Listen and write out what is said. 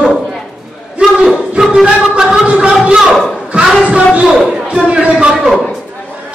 यो विधाको कटौती गरिदियो, खारेज गरिदियो, त्यो निर्णय गर्यो।